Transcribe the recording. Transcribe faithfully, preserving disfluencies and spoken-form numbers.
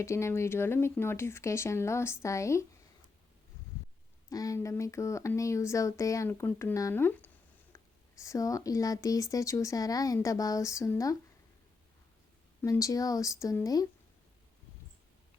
పెట్టిన వీడియోలు మీకు నోటిఫికేషన్లో వస్తాయి అండ్ మీకు అన్నీ యూజ్ అవుతాయి అనుకుంటున్నాను. సో ఇలా తీస్తే చూసారా ఎంత బాగా వస్తుందో, మంచిగా వస్తుంది.